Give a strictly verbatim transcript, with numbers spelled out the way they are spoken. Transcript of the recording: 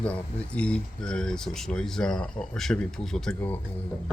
No i e, cóż, no i za osiem i pół złotego.